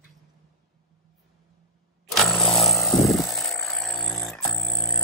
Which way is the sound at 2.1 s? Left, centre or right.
Centre.